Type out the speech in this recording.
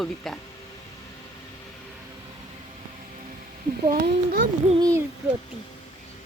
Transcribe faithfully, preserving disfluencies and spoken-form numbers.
কবিতা। বঙ্গভূমির প্রতি।